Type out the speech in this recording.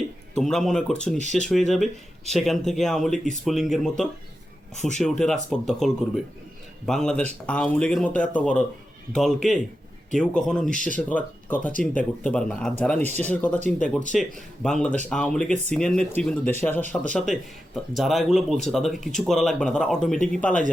তোমরা মনে করছো নিঃশেষ হয়ে যাবে, সেখান থেকে আওয়ামী লীগ স্ফুলিঙ্গের মতো ফুঁসে উঠে রাজপথ দখল করবে। বাংলাদেশ আওয়ামী লীগের মতো এত বড় দলকে কেউ কখনো নিঃশেষের করার কথা চিন্তা করতে পারে না। আর যারা নিঃশেষের কথা চিন্তা করছে, বাংলাদেশ আওয়ামী লীগের সিনিয়র নেতৃবৃন্দ দেশে আসার সাথে সাথে যারা এগুলো বলছে তাদেরকে কিছু করা লাগবে না, তারা অটোমেটিকই পালাই যাবে।